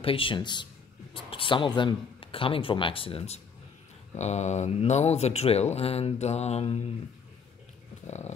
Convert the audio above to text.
Patients, some of them coming from accidents, know the drill and